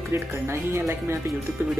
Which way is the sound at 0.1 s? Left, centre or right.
Right.